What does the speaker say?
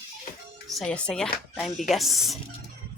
Saya-saya. Tayong bigas.